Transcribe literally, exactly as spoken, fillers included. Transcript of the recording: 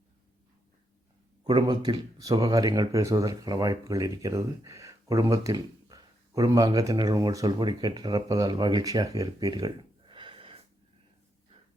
குடும்பத்தில் சுபகாரியங்கள் பேசுவதற்கான வாய்ப்புகள் இருக்கிறது. குடும்பத்தில் குடும்ப அங்கத்தினர்கள் உங்கள் சொல்படி கேட்டு நடப்பதால் மகிழ்ச்சியாக இருப்பீர்கள்.